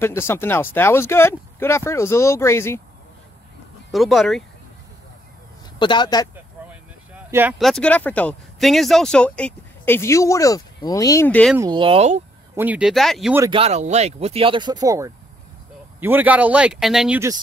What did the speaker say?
Into something else. That was good. Good effort. It was a little grazy, a little buttery. But yeah, that's a good effort though. Thing is though, so if you would have leaned in low when you did that, you would have got a leg with the other foot forward. You would have got a leg, and then you just